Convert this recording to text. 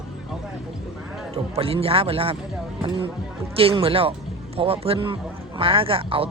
จบปริญญาไปแล้วครับ มันเก่งหมดแล้ว เพราะว่าเพิ่นมาก็เอา